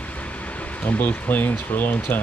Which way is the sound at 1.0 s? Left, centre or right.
Left.